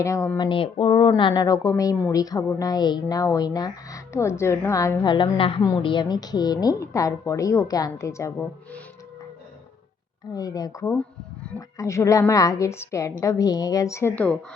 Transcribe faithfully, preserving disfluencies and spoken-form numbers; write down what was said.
না, মানে ওরও নানা রকম এই মুড়ি খাবো না, এই না ওই না, তো ওর জন্য আমি ভাবলাম না মুড়ি আমি খেয়ে নিই, তারপরেই ওকে আনতে যাব। এই দেখো, আসলে আমার আগের স্ট্যান্ডটা ভেঙে গেছে তো।